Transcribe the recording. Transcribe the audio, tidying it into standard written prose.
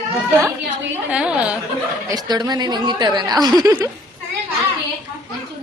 ಎಷ್ಟು ದೊಡ್ಡ ಮನೆ ಹೆಂಗಿಟ್ಟಾರ ನಾವು.